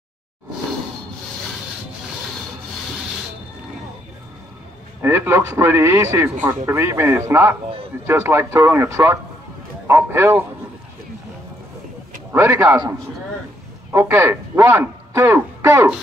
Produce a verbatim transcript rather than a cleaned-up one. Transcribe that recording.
It looks pretty easy, but believe me, it's not. It's just like towing a truck uphill. Ready, Carson? Okay, one, two, go!